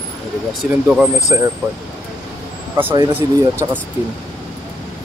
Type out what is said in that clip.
O, diba? Sinundo kami sa airport. Kasakay na si Leo at saka si Kim.